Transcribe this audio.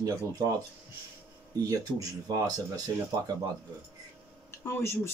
Tinha vontade e a todos levasse a vacina para acabar de vez. Ah, os.